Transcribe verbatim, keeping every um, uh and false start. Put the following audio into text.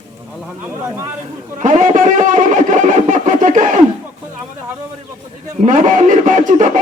হারুয়াবাড়ি ওলামা কেরামের পক্ষ থেকে নবনির্বাচিত।